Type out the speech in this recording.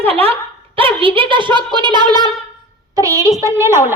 झाला. तर विजेचा शोध कोणी लावला? तर एडिसनने लावला.